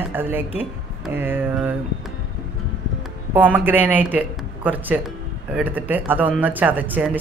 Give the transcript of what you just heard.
അതിലേക്ക് പോമഗ്രാനൈറ്റ് കുറച്ച് എടുത്തിട്ട് അതൊന്ന് ചതച്ചതിന്.